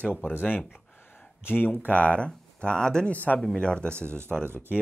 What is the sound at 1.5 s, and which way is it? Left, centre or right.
Speech, left.